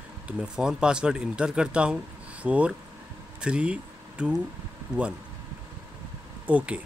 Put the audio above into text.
तो मैं phone password inter करता हूँ 4321, ओके।